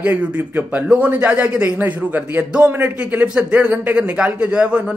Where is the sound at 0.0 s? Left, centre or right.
Right.